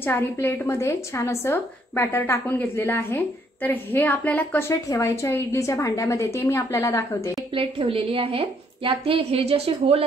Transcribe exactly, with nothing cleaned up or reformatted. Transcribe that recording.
चारी प्लेटमध्ये छान असं बॅटर टाकून घेतलेलं आहे. तर हे आपल्याला कसे ठेवायचे आहे इडलीच्या भांड्यामध्ये ते मी आपल्याला दाखवते. एक प्लेट ठेवलेली आहे, यात हे जसे होल.